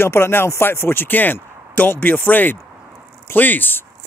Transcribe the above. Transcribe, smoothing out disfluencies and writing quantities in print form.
Jump on it now and fight for what you can. Don't be afraid. Please.